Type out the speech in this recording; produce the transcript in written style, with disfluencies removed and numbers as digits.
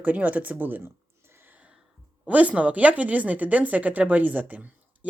Викорінювати цибулину. Висновок: як відрізнити денце, яке треба різати?